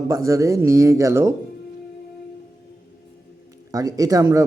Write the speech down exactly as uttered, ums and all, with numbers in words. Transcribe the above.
বাজারে নিয়ে গেল। আগে এটা আমরা।